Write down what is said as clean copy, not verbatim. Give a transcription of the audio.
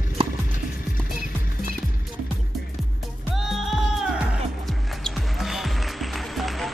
(no speech)